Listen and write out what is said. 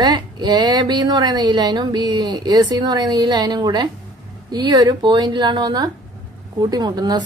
AB എന്ന് പറയുന്ന ഈ ലൈനും AC എന്ന് പറയുന്ന ഈ ലൈനും കൂടെ ഈ ഒരു പോയിന്റിലാണ് വന്ന് കൂട്ടിമുട്ടുന്നത്.